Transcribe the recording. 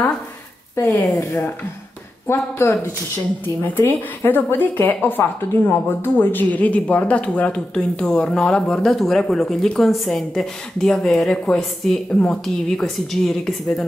Per 14 centimetri e dopodiché ho fatto di nuovo due giri di bordatura tutto intorno. La bordatura è quello che gli consente di avere questi motivi, questi giri che si vedono.